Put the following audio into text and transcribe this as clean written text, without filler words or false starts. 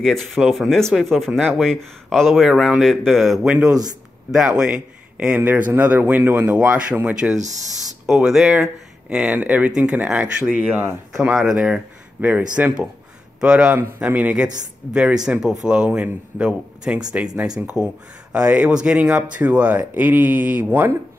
Gets flow from this way, flow from that way, all the way around it. The windows that way, and there's another window in the washroom, which is over there, and everything can actually come out of there. Very simple. But I mean, it gets very simple flow, and the tank stays nice and cool. It was getting up to 81.